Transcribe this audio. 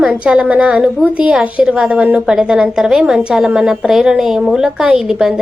ಮಂಚಾಲಮ್ಮನ ಅನುಭೂತಿ ಆಶೀರ್ವಾದವನ್ನು ಪಡೆದ ನಂತರವೇ ಮಂಚಾಲಮ್ಮನ ಪ್ರೇರಣೆಯ ಮೂಲಕ ಇಲ್ಲಿ ಬಂದ.